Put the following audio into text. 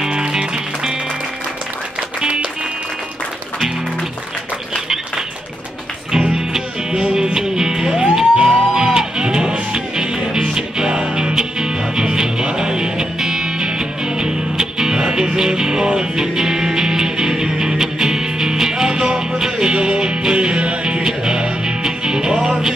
Сколько должен капитан гроши ямщика, так уж бывает, так уж выходит. А добрый глупый океан ловит.